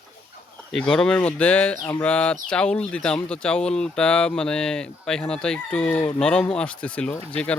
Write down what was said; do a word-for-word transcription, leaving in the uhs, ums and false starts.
এই গরমের মধ্যে আমরা চাউল দিতাম, তো চাউলটা মানে পায়খানাটা একটু নরম আসতেছিল, যে কারণে।